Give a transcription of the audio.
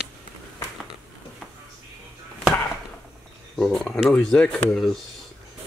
Well, I know he's dead because